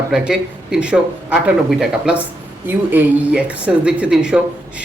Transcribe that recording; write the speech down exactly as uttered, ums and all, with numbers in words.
আপনাকে তিনশো আটানব্বই টাকা plus UAE exchange দিচ্ছে তিনশো।